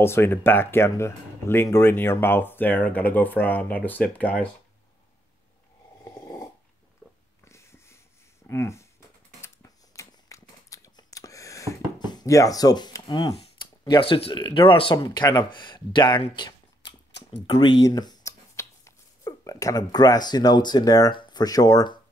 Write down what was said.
Also in the back end, lingering in your mouth there. I gotta go for another sip, guys. Yeah, so, yes, there are some kind of dank, green, kind of grassy notes in there for sure.